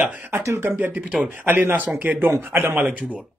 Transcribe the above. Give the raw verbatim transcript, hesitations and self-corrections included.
Atel Gambia député ale na son ke don Adama la julol.